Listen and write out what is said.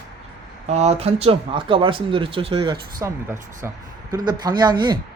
단점 아까 말씀드렸죠. 저희가 축사입니다. 축사. 그런데 방향이